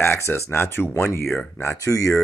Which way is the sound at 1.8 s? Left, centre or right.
Left.